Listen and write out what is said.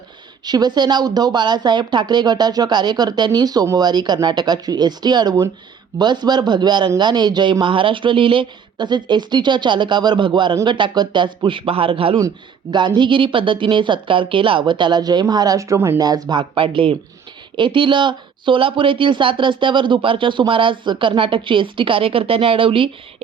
शिवसेना उद्धव बाळासाहेब ठाकरे गटाच्या कार्यकर्त्यांनी सोमवारी कर्नाटकाची ST अडवून बसवर भगव्या रंगाने जय महाराष्ट्र लिहिले. तसेच STच्या चालकावर भगवा रंग टाकत त्यास पुष्पहार घालून गांधीगिरी पद्धतीने सत्कार केला व त्याला जय महाराष्ट्र म्हणण्यास भाग पाडले. येथील सोलापूर येथील 7 रस्त्यावर दुपारच्या सुमारास कर्नाटकची ST कार्यकर्त्यांनी अडवली.